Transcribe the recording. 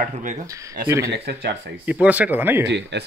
8 रुपये का, S M L XL 4 size. ये पूरा सेट था ना ये? जी।